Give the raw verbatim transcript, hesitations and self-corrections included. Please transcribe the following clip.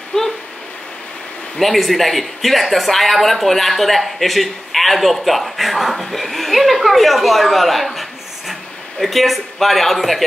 Nem ízlik neki. Kivette a szájából, nem tudom, hogy láttad-e, és így eldobta. Én akarok Mi a baj vele? Kész, várjál, adunk neki.